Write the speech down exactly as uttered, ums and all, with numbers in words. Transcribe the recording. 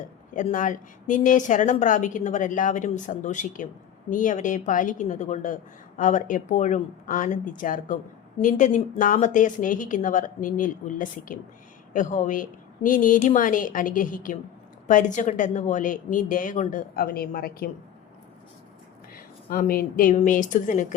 എന്നാൽ നിന്നെ ശരണം പ്രാപിക്കുന്നവർ എല്ലാവരും സന്തോഷിക്കും. നീ അവരെ പാലിക്കുന്നതുകൊണ്ട് അവർ എപ്പോഴും ആനന്ദിച്ചാർക്കും. നിന്റെ നാമത്തെ സ്നേഹിക്കുന്നവർ നിന്നിൽ ഉല്ലസിക്കും. യഹോവേ, നീ നീതിമാനെ അനുഗ്രഹിക്കും. പരിച കൊണ്ടെന്നപോലെ നീ ദയ കൊണ്ട് അവനെ മറയ്ക്കും. ആമേൻ. ദൈവമേ, സ്തുതി നിനക്ക്.